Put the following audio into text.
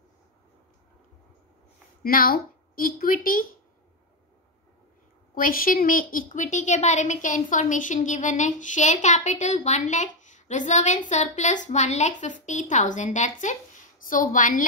Now equity, question में equity के बारे में क्या इंफॉर्मेशन गिवन है? Share capital 1 lakh, reserve and surplus 1,50,000, that's it. So 1.